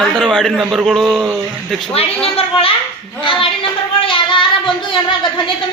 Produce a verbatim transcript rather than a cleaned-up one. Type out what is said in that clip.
ಅಂತಾರೆ ವಾರ್ಡಿನ ಮೆಂಬರ್ಗಳು, ಅಧ್ಯಕ್ಷರು. ವಾರ್ಡಿನ ಮೆಂಬರ್ಗಳ, ಆ ವಾರ್ಡಿನ ಮೆಂಬರ್ಗಳು ಯಾವಾರ ಬಂದು ಏನಾರ ದಂಧೆ.